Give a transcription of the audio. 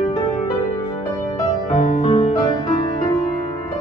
(no speech)